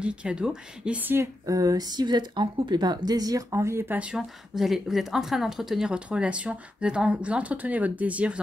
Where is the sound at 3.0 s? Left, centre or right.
Right.